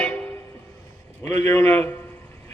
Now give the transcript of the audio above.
ভুলে যেও না।